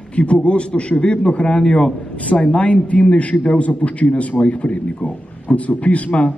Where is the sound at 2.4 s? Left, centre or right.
Left.